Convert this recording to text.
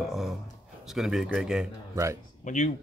It's going to be a great game. Right. When you